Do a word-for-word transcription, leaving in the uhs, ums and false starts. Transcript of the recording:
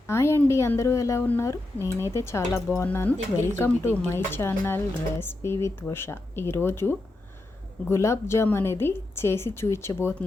Hi అండి, అందరూ ఎలా ఉన్నారు? నేనైతే చాలా బాగున్నాను. Welcome to my channel Recipe with Usha. ఈరోజు గులాబ్ జామ్ అనేది చేసి చూపించబోతున్నాను.